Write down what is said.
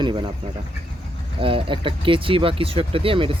নেবেন আপনারা। একটা কেচি বা কিছু একটা দিয়ে আমি এটা।